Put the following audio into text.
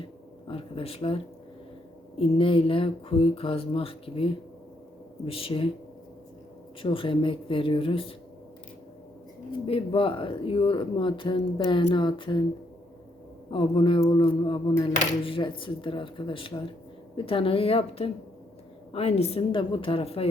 Arkadaşlar, iğneyle kuyu kazmak gibi bir şey. Çok emek veriyoruz. Bir yorum atın, beğeni atın, abone olun. Aboneler ücretsizdir arkadaşlar. Bir tane yaptım. Aynısını da bu tarafa.